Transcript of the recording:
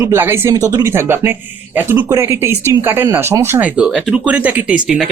লাগাইছি আমি ততটুকুই থাকবে। আপনি এতটুকু করে এক একটা স্টেম কাটেন না, সমস্যা নাই তো, এতটুকু করে তো এক একটা স্টেম নাকি?